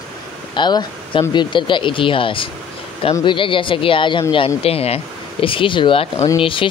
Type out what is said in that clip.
अब कंप्यूटर का इतिहास। कंप्यूटर जैसा कि आज हम जानते हैं, इसकी शुरुआत 19वीं।